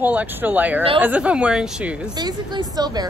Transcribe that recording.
Whole extra layer, as if I'm wearing shoes. Basically still barefoot.